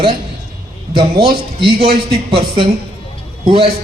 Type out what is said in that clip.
The most egoistic person who has.